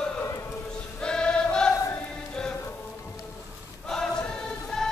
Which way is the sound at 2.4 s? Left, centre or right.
Centre.